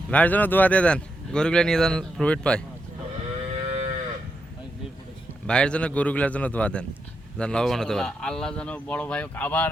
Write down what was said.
ভাইয়ের জন্য দোয়া দিয়ে দেন, গরুগুলো নিয়ে যান, প্রফিট পায়। ভাইয়ের জন্য, গরুগুলোর জন্য দোয়া দেন, যেন লাভবান হতে পারে। আল্লাহ যেন বড় ভাই হোক আবার।